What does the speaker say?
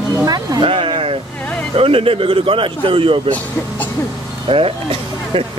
Ee, unu na-emegodo ka ọ na-ajụta oyi obere. Ee.